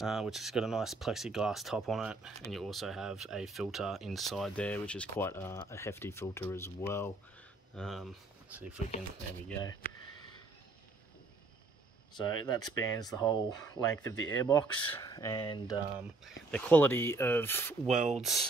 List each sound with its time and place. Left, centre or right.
0.0 s speech: centre
12.4 s speech: centre
16.0 s speech: centre
17.8 s speech: right
18.2 s speech: centre